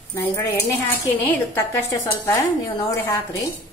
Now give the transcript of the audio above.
ನಾ ಇದ್ರೊಳಗೆ ಎಣ್ಣೆ ಹಾಕೀನಿ, ಇದಕ್ಕೆ ತಕ್ಕಷ್ಟೇ ಸ್ವಲ್ಪ ನೀವು ನೋಡಿ ಹಾಕ್ರಿ.